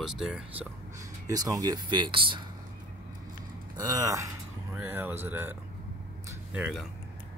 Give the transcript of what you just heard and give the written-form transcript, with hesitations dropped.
Was there, so it's gonna get fixed. Where the hell is it at? There we go.